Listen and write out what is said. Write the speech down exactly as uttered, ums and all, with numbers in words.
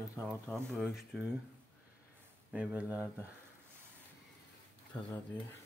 Yataq otağı böyükdür. Mebellər də təzədir.